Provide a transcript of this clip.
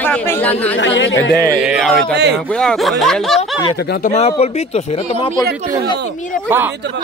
Ahorita tengan cuidado con Nayeli. Y este que no tomaba polvito, si hubiera tomado polvito. Ah.